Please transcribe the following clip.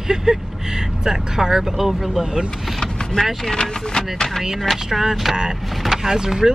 It's that carb overload. Maggiano's is an Italian restaurant that has really